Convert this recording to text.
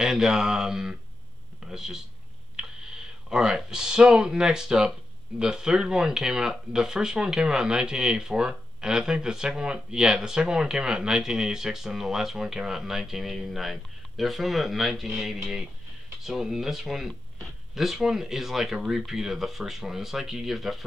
And, that's just... Alright, so next up, the third one came out, the first one came out in 1984, and I think the second one, yeah, the second one came out in 1986, and the last one came out in 1989. They're filming it in 1988. So in this one is like a repeat of the first one. It's like you give the